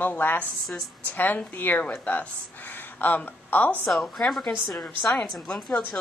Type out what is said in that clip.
Molasses' 10th year with us. Also, Cranbrook Institute of Science in Bloomfield Hills.